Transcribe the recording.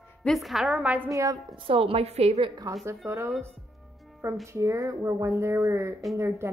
This kind of reminds me of, so my favorite concept photos from Tear were when they were in their denim.